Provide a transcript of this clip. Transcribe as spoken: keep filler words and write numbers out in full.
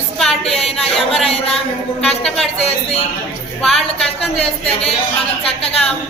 Municipality అయినా ఎవరైనా కష్టపడి చేసి, వాళ్ళు కష్టం చేస్తేనే మనం చక్కగా.